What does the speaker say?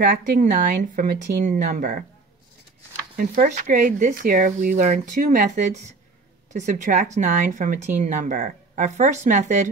Subtracting 9 from a teen number. In first grade this year, we learned two methods to subtract 9 from a teen number. Our first method